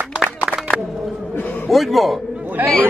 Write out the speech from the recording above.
Будьмо!